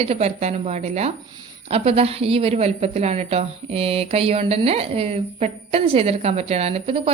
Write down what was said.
പരത്താനും പാടില്ല. അപ്പോൾ ഇതാ ഈ ഒരു വലുപ്പത്തിലാണ് കേട്ടോ കൈ കൊണ്ട് തന്നെ പെട്ടെന്ന് ചെയ്തെടുക്കാൻ പറ്റണതാണ്. ഇപ്പോൾ ഇത്.